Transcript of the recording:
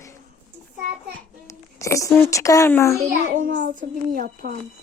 Sesini çıkarma. Beni 16.000 yapan.